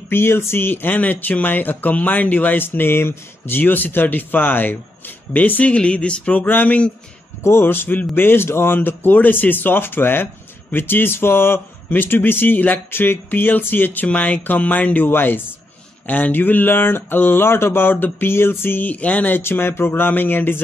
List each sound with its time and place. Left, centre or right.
0.1 s speech: left
7.4 s speech: left